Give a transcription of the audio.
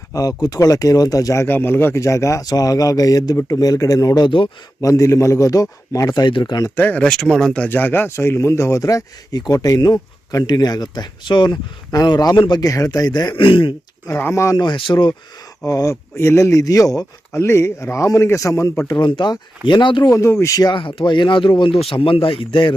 ಕುತ್ಕೊಳ್ಳೋಕ್ಕೆ ಇರುವಂಥ ಜಾಗ, ಮಲಗೋಕ್ಕೆ ಜಾಗ. ಸೊ ಆಗಾಗ ಎದ್ದು ಬಿಟ್ಟು ಮೇಲ್ಗಡೆ ನೋಡೋದು, ಬಂದು ಇಲ್ಲಿ ಮಲಗೋದು ಮಾಡ್ತಾಯಿದ್ರು ಕಾಣುತ್ತೆ. ರೆಸ್ಟ್ ಮಾಡೋಂಥ ಜಾಗ. ಸೊ ಇಲ್ಲಿ ಮುಂದೆ ಹೋದರೆ ಈ ಕೋಟೆ ಇನ್ನೂ ಕಂಟಿನ್ಯೂ ಆಗುತ್ತೆ. ಸೊ ನಾನು ರಾಮನ ಬಗ್ಗೆ ಹೇಳ್ತಾ ಇದ್ದೆ. ರಾಮ ಅನ್ನೋ ಹೆಸರು ಎಲ್ಲೆಲ್ಲಿ ಇದೆಯೋ ಅಲ್ಲಿ ರಾಮನಿಗೆ ಸಂಬಂಧಪಟ್ಟಿರುವಂಥ ಏನಾದರೂ ಒಂದು ವಿಷಯ ಅಥವಾ ಏನಾದರೂ ಒಂದು ಸಂಬಂಧ ಇದ್ದೇ ಇರುತ್ತೆ.